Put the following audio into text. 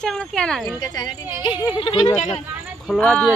Channel का क्या नाम है? इनका चैनल ही नहीं है। कोई बात नहीं, खुलवा दिया।